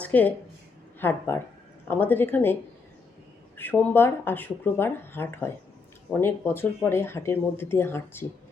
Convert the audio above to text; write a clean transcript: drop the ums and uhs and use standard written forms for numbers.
আজকে হাটবার। আমাদের এখানে সোমবার আর শুক্রবার হাট হয়। অনেক বছর পরে হাটের মধ্যে দিয়ে হাঁটছি।